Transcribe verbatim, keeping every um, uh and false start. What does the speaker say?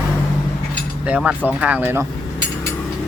แต่มัดสองข้างเลยเนาะ